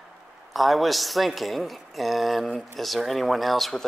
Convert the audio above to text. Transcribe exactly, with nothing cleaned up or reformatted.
I was thinking, and is there anyone else with